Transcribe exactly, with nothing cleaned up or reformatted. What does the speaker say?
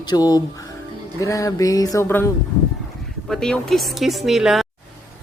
YouTube. Grabe, sobrang pati yung kiss-kiss nila.